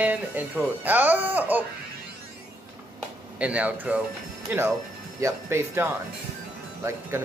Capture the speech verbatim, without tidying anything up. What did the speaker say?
Intro, oh, oh, and outro, you know, yep, based on, like, gonna.